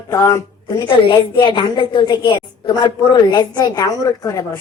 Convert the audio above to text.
Tom, তুমি তো লেজ দিয়ে ডাম্বেল তুলতে গিয়ে তোমার পুরো লেজটাই ডাউনলোড করে বস।